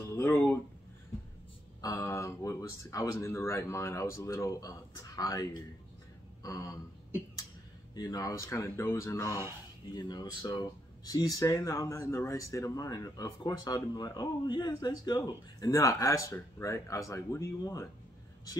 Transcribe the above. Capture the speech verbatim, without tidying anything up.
A little, uh, what was I wasn't in the right mind. I was a little uh, tired. Um, you know, I was kind of dozing off, you know, so she's saying that I'm not in the right state of mind. Of course, I'd be like, oh, yes, let's go. And then I asked her, right? I was like, what do you want? She